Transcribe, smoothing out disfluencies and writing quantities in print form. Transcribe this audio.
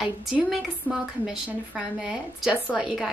I do make a small commission from it. Just to let you guys